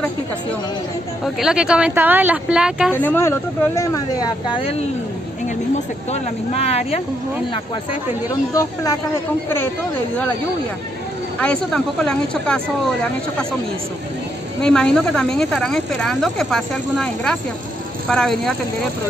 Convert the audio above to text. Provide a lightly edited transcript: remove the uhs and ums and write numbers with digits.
Explicación. Okay, lo que comentaba de las placas. Tenemos el otro problema de acá en el mismo sector, en la misma área, en la cual se desprendieron dos placas de concreto debido a la lluvia. A eso tampoco le han hecho caso omiso. Me imagino que también estarán esperando que pase alguna desgracia para venir a atender el problema.